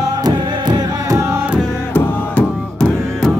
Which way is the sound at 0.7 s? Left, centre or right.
Right.